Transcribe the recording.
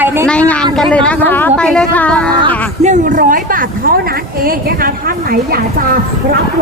ในงานกันเลยนะคะ ไปเลยค่ะ 100 บาทเท่านั้นเองนะคะท่านไหนอยากจะรับ